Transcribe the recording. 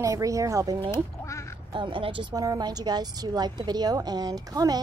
Avery here helping me. And I just want to remind you guys to like the video and comment.